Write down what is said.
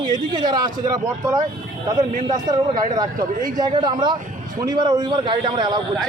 এদিকে যারা আসছে, যারা বটতলায়, তাদের মেন রাস্তার উপর গাড়িটা রাখতে হবে। এই জায়গাটা আমরা শনিবার আর রবিবার গাড়িটা আমরা অ্যালাউ করছি।